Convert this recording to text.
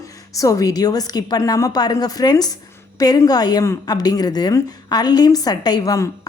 So வீடியோவை skip பண்ணாமல் பாருங்கள் ஃப்ரெண்ட்ஸ். பெருங்காயம் அப்படிங்கிறது அல்லியம் சட்டைவம்.